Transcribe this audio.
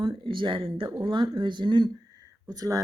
Üzərində olan özünün ucları.